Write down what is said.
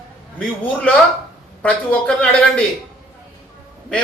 మీ ఊర్లో ప్రతి ఒక్కరిని అడగండి.